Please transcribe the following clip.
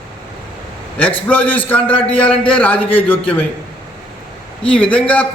Explosives contract ఇవ్వాలంటే రాజకీయ జోక్యమే. ఈ విధంగా.